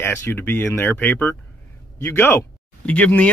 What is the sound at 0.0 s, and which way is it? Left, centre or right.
Speech, left.